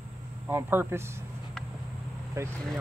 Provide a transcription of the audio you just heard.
On purpose. Take some.